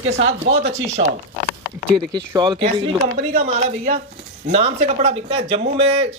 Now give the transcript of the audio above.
के साथ बहुत अच्छी शॉल। जी देखिए शॉल की भी कंपनी का माल है भैया, नाम से कपड़ा बिकता है। जम्मू में।